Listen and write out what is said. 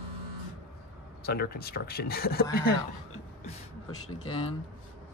It's under construction. Wow. Push it again.